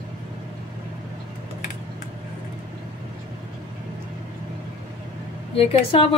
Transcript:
ये कैसा।